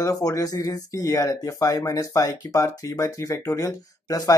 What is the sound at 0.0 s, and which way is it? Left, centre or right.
Speech, left.